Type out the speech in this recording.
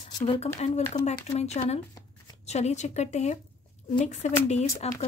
Welcome and welcome back to my channel. चलिए check करते हैं नेक्स्ट 7 डेज आपका।